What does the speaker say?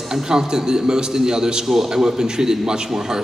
I'm confident that at most any other school I would have been treated much more harshly.